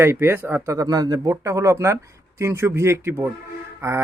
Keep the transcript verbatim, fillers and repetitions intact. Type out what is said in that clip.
IPS, অর্থাৎ আপনার বোর্ডটা হলো আপনার তিনশো ভি একটি বোর্ড। আর।